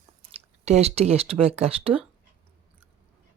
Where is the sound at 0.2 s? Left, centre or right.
Right.